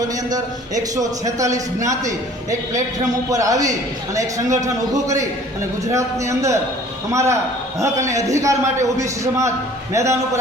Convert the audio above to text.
ની અંદર 146 જ્ઞાતિ એક પ્લેટફોર્મ ઉપર આવી અને એક સંગઠન ઊભું કરી અને ગુજરાતની અંદર અમારા હક અને અધિકાર માટે ઓબીસી સમાજ મેદાન ઉપર.